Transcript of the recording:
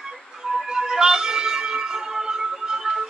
Trophy.